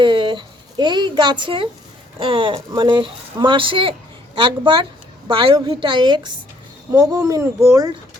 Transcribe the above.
এই গাছে মানে মাসে একবার বায়োভিটা এক্স, মোবোমিন গোল্ড।